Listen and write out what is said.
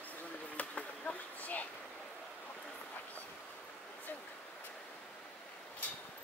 No gdzie?